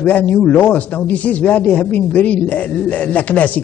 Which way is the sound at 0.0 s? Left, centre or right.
Centre.